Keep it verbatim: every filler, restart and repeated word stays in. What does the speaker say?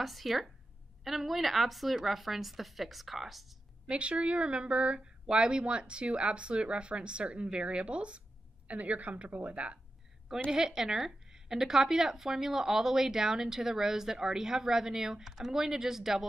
Here, and I'm going to absolute reference the fixed costs. Make sure you remember why we want to absolute reference certain variables and that you're comfortable with that. I'm going to hit enter, and to copy that formula all the way down into the rows that already have revenue, I'm going to just double